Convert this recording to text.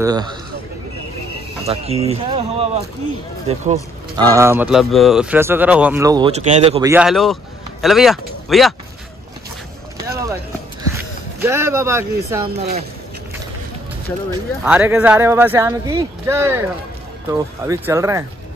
बाकी देखो मतलब फ्रेश वगैरह हम लोग हो चुके हैं। देखो भैया, हेलो हेलो भैया, भैया जय बाबा की, जय बाबा की श्याम नारायण। चलो भैया, आरे के सारे बाबा श्याम की जय हो। तो अभी चल रहे हैं।